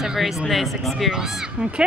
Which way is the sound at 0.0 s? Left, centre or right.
Centre.